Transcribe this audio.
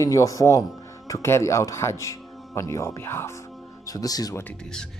In your form to carry out Hajj on your behalf. So this is what it is.